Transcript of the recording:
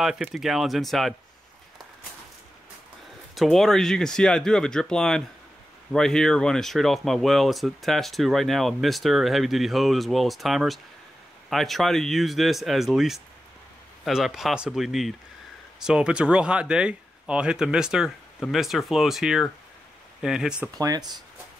50 gallons inside. To water, as you can see, I do have a drip line right here running straight off my well. It's attached to right now a mister, a heavy duty hose, as well as timers. I try to use this as least as I possibly need. So if it's a real hot day, I'll hit the mister. The mister flows here and hits the plants.